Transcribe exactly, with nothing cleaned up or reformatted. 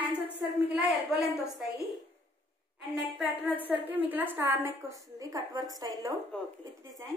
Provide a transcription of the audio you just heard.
Hands వచ్చేసరికి మీకు ఇలా ఎల్బో లెంత్ వస్తాయి. And neck pattern వచ్చేసరికి మీకు ఇలా స్టార్ నెక్ వస్తుంది కట్ వర్క్ స్టైల్లో Okay. With design.